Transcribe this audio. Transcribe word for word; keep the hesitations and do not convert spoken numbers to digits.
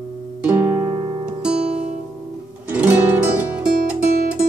(no speech)